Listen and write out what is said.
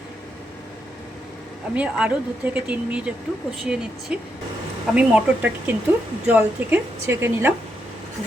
আমি আরও 2 থেকে 3 মিনিট একটু কষিয়ে নিচ্ছি। আমি মটরটাকে কিন্তু জল থেকে ছেঁকে নিলাম।